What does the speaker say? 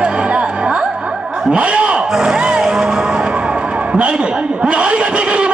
ಮಾಯಾ, ನನಗೆ.